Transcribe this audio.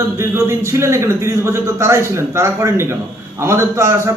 দীর্ঘদিন ছিলেন এখানে, 30 বছর তো তারাই ছিলেন, তারা করেননি কেন? আমাদের তো আশা।